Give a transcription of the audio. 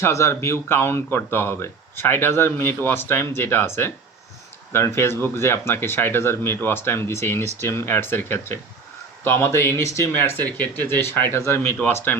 হাজার view count করতে হবে। 60,000 minute watch time যেটা আছে, ধরেন ফেসবুক যে আপনাকে 60,000 minute watch time দিছে ইনস্ট্রিম অ্যাডসের ক্ষেত্রে, তো আমাদের ইনস্ট্রিম অ্যাডসের ক্ষেত্রে যে 60,000 minute watch time.